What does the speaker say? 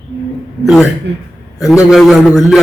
ഇല്ലേ? എന്ന പേരിലാണ് വലിയ.